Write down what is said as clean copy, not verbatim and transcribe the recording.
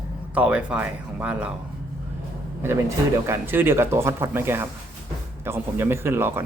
ต่อ Wi-Fi ของบ้านเรา มันจะเป็นชื่อเดียวกัน ชื่อเดียวกับตัว hotspot เมื่อกี้ครับ แต่ของผมยังไม่ขึ้นรอก่อน